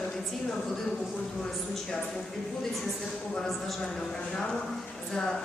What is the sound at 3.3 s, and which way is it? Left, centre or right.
Speech, centre.